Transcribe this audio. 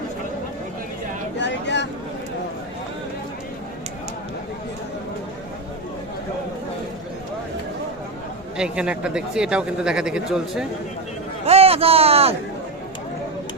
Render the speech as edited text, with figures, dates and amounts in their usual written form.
এইখানে একটা দেখছি, এটাও কিন্তু দেখা দেখি চলছে।